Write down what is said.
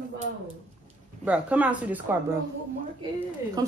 Bro, come out and see this car, bro. Come.